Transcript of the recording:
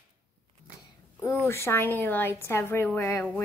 Ooh, shiny lights everywhere.